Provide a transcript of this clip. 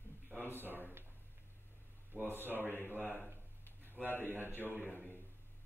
I'm sorry. Well, sorry and glad. Glad that you had Jolie, I mean.